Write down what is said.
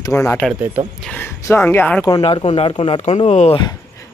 ಎತ್ಕೊಂಡು ಆಟ ಆಡ್ತಾಯಿತ್ತು. ಸೊ ಹಂಗೆ ಆಡ್ಕೊಂಡು ಆಡ್ಕೊಂಡು ಆಡ್ಕೊಂಡು ಆಡ್ಕೊಂಡು.